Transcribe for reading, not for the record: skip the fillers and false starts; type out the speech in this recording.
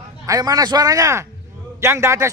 Ayo mana suaranya? Yang tidak ada.